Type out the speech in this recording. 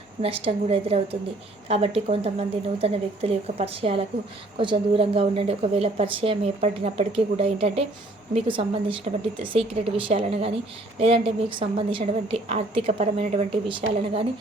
నష్టం కూడా ఎదురవుతుంది. కాబట్టి కొంతమంది నూతన వ్యక్తుల యొక్క పరిచయాలకు కొంచెం దూరంగా ఉండండి. ఒకవేళ పరిచయం ఏర్పడినప్పటికీ కూడా ఏంటంటే మీకు సంబంధించినటువంటి సీక్రెట్ విషయాలను కానీ, లేదంటే మీకు సంబంధించినటువంటి ఆర్థిక పరమైనటువంటి విషయాలను కానీ.